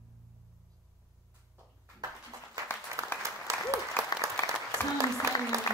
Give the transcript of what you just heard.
Tom Seidler.